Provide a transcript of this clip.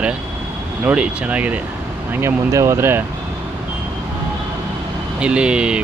ನೋಡಿ, ಚೆನ್ನಾಗಿದೆ. ಹಾಗೆ ಮುಂದೆ ಹೋದರೆ ಇಲ್ಲಿ.